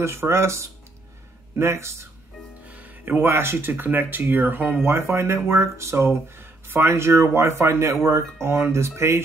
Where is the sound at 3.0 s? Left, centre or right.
Right.